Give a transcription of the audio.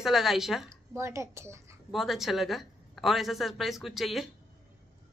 कैसा लगा आयशा? बहुत अच्छा लगा. बहुत अच्छा लगा. और ऐसा सरप्राइज कुछ चाहिए?